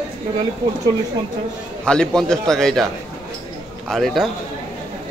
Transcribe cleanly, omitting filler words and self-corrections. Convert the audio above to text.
তাহলে 40-50। হালি 50 টাকা এটা। আর এটা?